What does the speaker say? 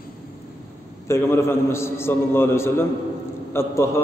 Peygamber Efendimiz sallallahu aleyhi ve sellem.